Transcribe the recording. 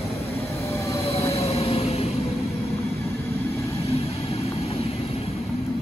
(no speech)